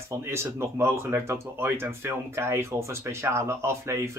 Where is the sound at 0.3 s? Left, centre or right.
Right.